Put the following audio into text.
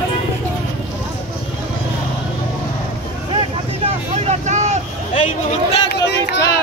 এই মুহূর্তে।